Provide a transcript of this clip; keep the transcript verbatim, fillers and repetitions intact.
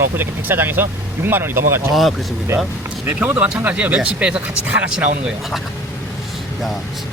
엊그저께 백사장에서 육만 원이 넘어갔죠. 아, 그렇습니까? 네, 병어도 마찬가지예요. 멸치배에서 같이 다 같이 나오는 거예요. 야.